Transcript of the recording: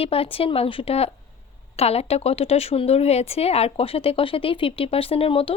পাচ্ছেন মাংসটা কালারটা কতটা সুন্দর হয়েছে, আর কষাতে কষাতেই 50%-এর মতো।